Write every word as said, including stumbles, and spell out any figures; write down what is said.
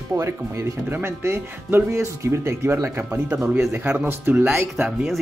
Power, como ya dije anteriormente. No olvides suscribirte y activar la campanita. No olvides dejarnos tu like también.